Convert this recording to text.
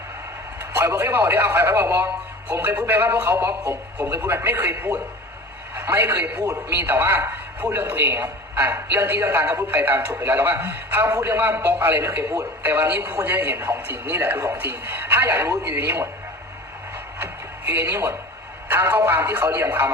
ข่อยบ่เคยบอกเดี๋ยวเอาข่อยบอกผมเคยพูดไปว่าพวกเขาบล็อกผม ผมเคยพูดไหมไม่เคยพูด ไม่เคยพูด มีแต่ว่าพูดเรื่องตัวเองครับ เรื่องที่เรื่องทางก็พูดไปตามจบไปแล้ว แต่ว่าถ้าพูดเรื่องว่าบล็อกอะไรไม่เคยพูด แต่วันนี้ทุกคนจะได้เห็นของจริง นี่แหละคือของจริง ถ้าอยากรู้อยู่ในนี้หมด อยู่ในนี้หมด ทั้งข้อความที่เขาเรียงความ